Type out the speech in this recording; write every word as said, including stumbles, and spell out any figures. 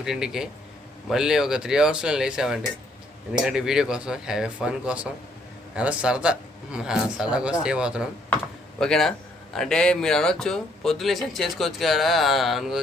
ఒకటింటికి మళ్ళీ ఒక త్రీ అవర్స్లో లేసామండి. ఎందుకంటే వీడియో కోసం, have a fun కోసం, అలా సరదా, మా సరదా కోసం చేయబోతున్నాం, ఓకేనా? అంటే మీరు అనొచ్చు, పొద్దున్న లేచి చేసుకోవచ్చు కదా అనుకో.